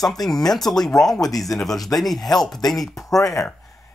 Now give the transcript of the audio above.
Something mentally wrong with these individuals. They need help. They need prayer.